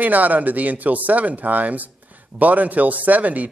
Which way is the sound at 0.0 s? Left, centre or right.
Right.